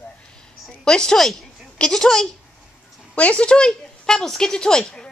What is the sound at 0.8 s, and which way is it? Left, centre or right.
Speech, centre.